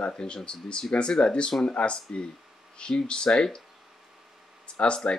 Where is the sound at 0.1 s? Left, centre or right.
Left.